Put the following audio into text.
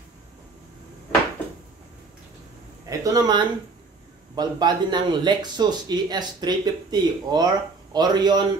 Ito naman, valve body ng Lexus ES350 or Orion.